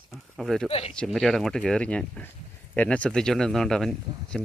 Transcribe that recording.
അവിടെ ഒരു ചെമ്മരിയാട് അങ്ങോട്ട് കയറി. ഞാൻ എന്നെ ശ്രദ്ധിച്ചുകൊണ്ട് നിന്നുകൊണ്ട് അവൻ.